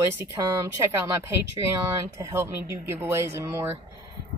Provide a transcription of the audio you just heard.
To come. Check out my Patreon to help me do giveaways and more.